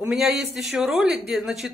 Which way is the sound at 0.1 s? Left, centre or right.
Centre.